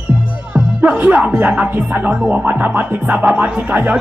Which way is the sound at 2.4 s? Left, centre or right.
Right.